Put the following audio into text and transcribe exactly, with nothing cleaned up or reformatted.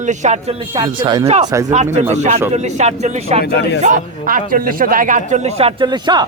আটচল্লিশ। সাইজের- সাইজের মিনি মাছ দর্শক। আটচল্লিশ, আটচল্লিশ, আটচল্লিশশো, আটচল্লিশশো জায়গা, আটচল্লিশশো, আটচল্লিশশো।